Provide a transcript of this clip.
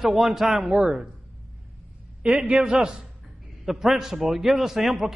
A one-time word. It gives us the principle. It gives us the implication.